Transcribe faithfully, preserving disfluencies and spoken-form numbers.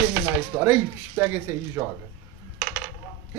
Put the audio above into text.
Terminar a história. Aí, pega esse aí e joga.